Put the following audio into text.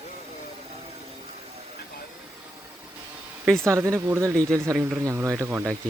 അപ്പോൾ ഈ സ്ഥലത്തിന്റെ കൂടുതൽ ഡീറ്റെയിൽസ് അറിയേണ്ടവർ ഞങ്ങളുമായിട്ട് കോൺടാക്ട്.